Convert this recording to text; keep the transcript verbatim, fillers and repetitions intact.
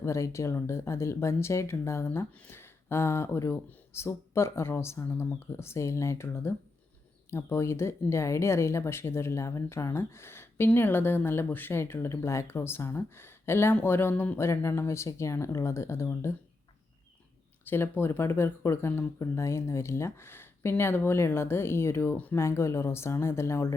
വെറൈറ്റികളുണ്ട്. അതിൽ ബഞ്ചായിട്ടുണ്ടാകുന്ന ഒരു സൂപ്പർ റോസാണ് നമുക്ക് സെയിലിനായിട്ടുള്ളത്. അപ്പോൾ ഇത് എന്റെ ഐഡിയ അറിയില്ല, പക്ഷേ ഇതൊരു ലാവൻഡറാണ്. പിന്നെ ഉള്ളത് നല്ല ബുഷായിട്ടുള്ളൊരു ബ്ലാക്ക് റോസാണ്. എല്ലാം ഓരോന്നും രണ്ടെണ്ണം വെച്ചൊക്കെയാണ് ഉള്ളത്. അതുകൊണ്ട് ചിലപ്പോൾ ഒരുപാട് പേർക്ക് കൊടുക്കാൻ നമുക്കുണ്ടായി എന്ന് വരില്ല. പിന്നെ അതുപോലെയുള്ളത് ഈ ഒരു മാംഗോ യെല്ലോ റോസാണ്. ഇതെല്ലാം ഓൾറെഡി.